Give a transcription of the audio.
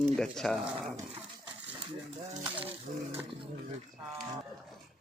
Gacham.